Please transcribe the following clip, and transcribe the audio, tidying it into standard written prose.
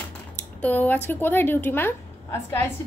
তো আজকে কোথায় ডিউটি মা? আজকে আইসি।